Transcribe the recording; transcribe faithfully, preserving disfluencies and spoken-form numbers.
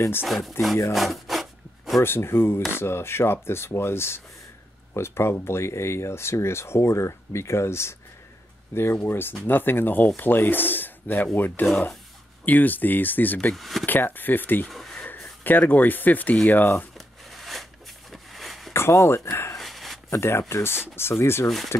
That the uh, person whose uh, shop this was was probably a uh, serious hoarder, because there was nothing in the whole place that would uh, use these. These are big Cat fifty, Category fifty uh, collet adapters. So these are to